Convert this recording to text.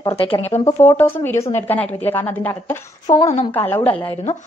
പുറത്തേക്ക് ഇറങ്ങിയപ്പോൾ നമുക്ക് ഫോട്ടോസും വീഡിയോസും ഒന്നും എടുക്കാനായിട്ട് പറ്റില്ല, കാരണം അതിന്റെ അകത്ത് ഫോണൊന്നും നമുക്ക് അലൗഡ് അല്ലായിരുന്നു.